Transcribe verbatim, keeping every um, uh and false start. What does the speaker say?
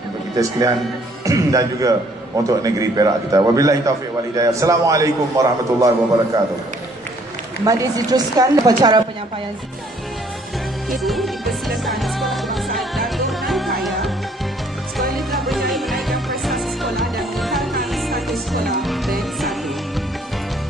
Untuk kita sekalian dan juga untuk negeri Perak kita. Wabillahi taufiq wal hidayah. Assalamualaikum warahmatullahi wabarakatuh. Majlis diteruskan upacara penyampaian Itu dipersilakan Sekolah Kebangsaan Dato' Nangkaya. Sekolah ini telah berjaya menaikkan prestasi sekolah dan mengekalkan status sekolah band satu.